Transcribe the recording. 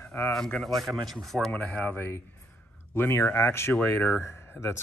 I'm gonna, like I mentioned before, I'm gonna have a linear actuator that's